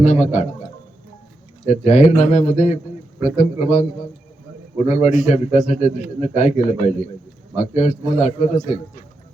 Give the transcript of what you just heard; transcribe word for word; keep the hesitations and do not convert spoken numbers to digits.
जाहीरनामा काढ. त्या जाहीरनाम्यामध्ये प्रथम क्रमांक कोंडलवाडीच्या विकासाच्या दृष्टीने काय केलं पाहिजे. मागच्या वेळेस तुम्हाला आठवत असेल.